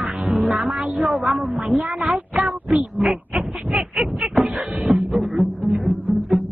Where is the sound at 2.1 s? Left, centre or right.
Centre.